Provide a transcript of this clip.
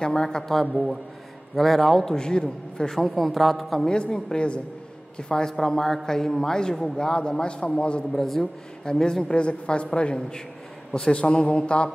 Que a marca tal é boa. Galera, Autogiro fechou um contrato com a mesma empresa que faz para a marca aí mais divulgada, mais famosa do Brasil, é a mesma empresa que faz para a gente. Vocês só não vão estar